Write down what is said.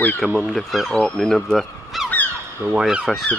Week of Monday for opening of the Wyre Festival.